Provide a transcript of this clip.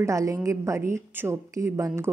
डालेंगे बारीक चॉप की हुई बंद गोभी।